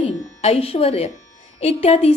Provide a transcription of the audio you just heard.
ऐश्वर इत्यादी.